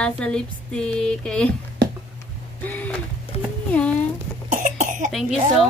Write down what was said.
Sa lipstick. Yeah. Thank you so